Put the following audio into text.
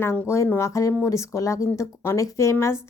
আঙ্গো এই নোয়াখালীর মরিচ কলা কিন্তু অনেক ফেমাস।